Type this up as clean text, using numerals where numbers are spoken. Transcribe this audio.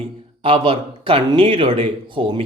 അവർ കണ്ണീരോടെ ഹോമിച്ചു.